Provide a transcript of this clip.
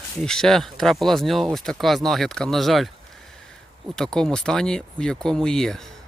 І ще трапила з нього ось така знахідка, на жаль, у такому стані, у якому є.